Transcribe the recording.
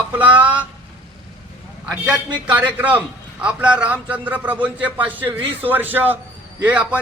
आपला आध्यात्मिक कार्यक्रम, आपला रामचंद्र प्रभूंचे 520 वर्ष हे आपण.